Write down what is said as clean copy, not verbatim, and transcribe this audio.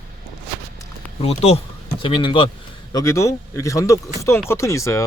그리고 또 재밌는 건 여기도 이렇게 전동 수동 커튼이 있어요.